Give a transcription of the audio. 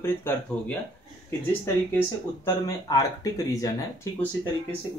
विपरीत का अर्थ हो गया कि जिस तरीके से उत्तर में आर्कटिक रीजन है, ठीक उसी तरीके से।